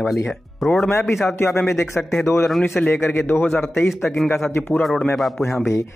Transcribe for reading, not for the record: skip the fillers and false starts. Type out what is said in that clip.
वाली है। Road map भी साथियों आप यहाँ पे देख सकते हैं, 2019 से लेकर के 2023 तक इनका साथियों पूरा रोड मैप आपको यहाँ पे।